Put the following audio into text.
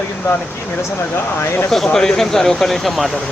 జరిగిన దానికి నిరసనగా ఆయన ఒక నిమిషం సార్, ఒక నిమిషం మాట్లాడుతాను.